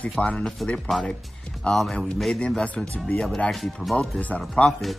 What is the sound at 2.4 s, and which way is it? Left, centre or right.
Speech, left.